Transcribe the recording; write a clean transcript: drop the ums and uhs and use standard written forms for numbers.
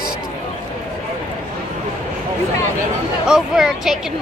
Overtaken.